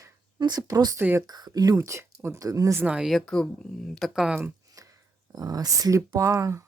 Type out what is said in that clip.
Ну, це просто як лють. От, не знаю, як така сліпа.